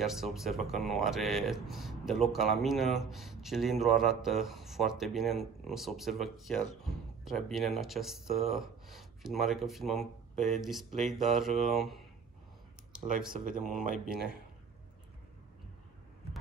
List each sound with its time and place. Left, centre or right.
0.0 s speech: centre
13.5 s speech: right